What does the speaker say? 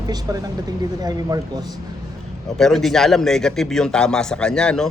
Fish pa rin ang dating dito ni Imee Marcos. Oh, pero hindi niya alam, negative yung tama sa kanya, no?